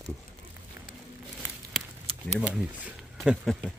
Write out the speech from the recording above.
Tu. Nie ma nic.